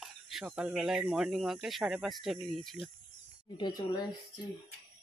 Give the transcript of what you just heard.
সকালবেলায় মর্নিং ওয়াকে 5:30 বেরিয়েছিলাম, উঠে চলে এসেছি।